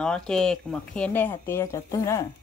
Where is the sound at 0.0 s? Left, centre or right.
Centre.